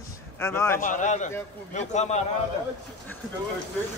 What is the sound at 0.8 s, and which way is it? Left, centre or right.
Speech, left.